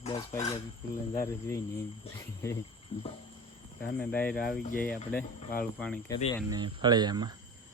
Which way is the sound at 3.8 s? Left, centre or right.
Left.